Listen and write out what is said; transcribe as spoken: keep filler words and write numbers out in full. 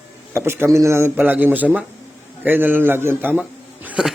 Tapos kami na lang palaging masama. Kaya na lang lagi ang tama.